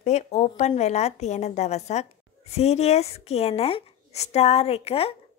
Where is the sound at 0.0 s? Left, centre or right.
Left.